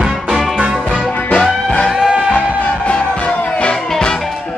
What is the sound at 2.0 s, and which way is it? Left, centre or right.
Music, centre.